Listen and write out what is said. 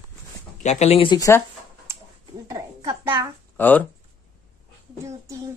क्या कर लेंगे शिक्षा? कपड़ा और जूती।